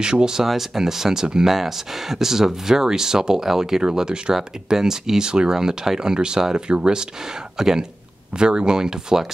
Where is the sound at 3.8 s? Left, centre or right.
Right.